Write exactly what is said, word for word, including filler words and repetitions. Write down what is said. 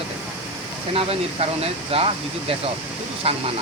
সেনাবাহিনীর কারণে যা কিছু দেশত শুধু সাংমা না।